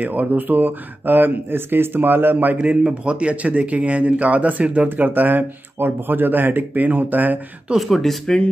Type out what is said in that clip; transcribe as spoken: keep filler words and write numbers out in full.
और दोस्तों इसके इस्तेमाल माइग्रेन में बहुत ही अच्छे देखे गए हैं, जिनका आधा सिर दर्द करता है और बहुत ज़्यादा हेडेक पेन होता है तो उसको डिस्प्रिन।